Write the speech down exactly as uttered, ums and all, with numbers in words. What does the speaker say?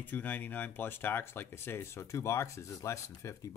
ninety-nine plus tax, like I say, so two boxes is less than fifty.